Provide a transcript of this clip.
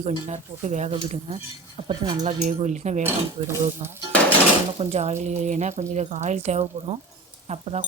கொஞ்ச நேரம் போட்டு வேக விடுங்க. அப்போ தான் நல்லா வேகும். இல்லைன்னா வேகாமல் போயிடும் ஒழுங்காக. அதனால் கொஞ்சம் ஆயில், ஏன்னா கொஞ்சம் இதுக்கு ஆயில் தேவைப்படும். அப்போ தான்.